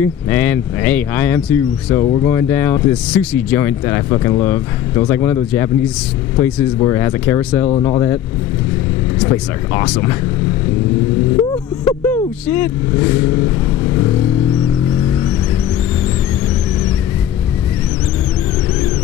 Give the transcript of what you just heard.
And hey, I am too. So we're going down this sushi joint that I fucking love. It was like one of those Japanese places where it has a carousel and all that. These places are awesome. Woo, shit.